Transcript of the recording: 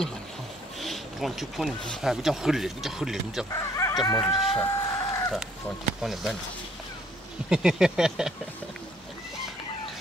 Ponçik pony. Ha, bir de hırlir, bir de hırlir, bir de mırlir. Ha, ha, ponçik pony ben.